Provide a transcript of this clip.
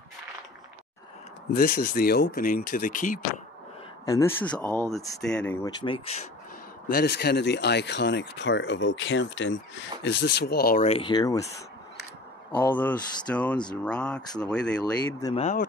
This is the opening to the keep, and this is all that's standing, which makes that is kind of the iconic part of Okehampton, is this wall right here with all those stones and rocks and the way they laid them out.